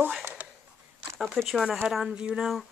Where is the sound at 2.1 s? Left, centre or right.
Centre.